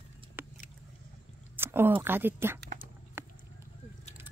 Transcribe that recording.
Ô, cá thịt kìa.